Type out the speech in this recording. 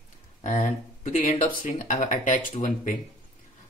And to the end of string I have attached one pen.